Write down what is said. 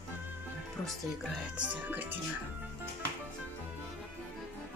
Просто играется картина.